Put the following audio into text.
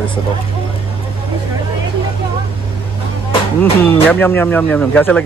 तो। यम यम यम यम यम। कैसे लगे?